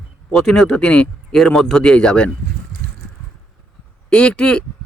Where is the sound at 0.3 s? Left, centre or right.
Centre.